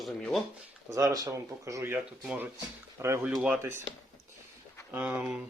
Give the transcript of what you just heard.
Зрозуміло. Зараз я вам покажу, як тут можуть регулюватись.